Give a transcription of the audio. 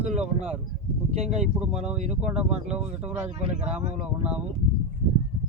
ఉన్నారు. ముఖ్యంగా ఇప్పుడు మనం వినుకొండ మండలం విఠంరాజుపల్లి గ్రామంలో ఉన్నాము.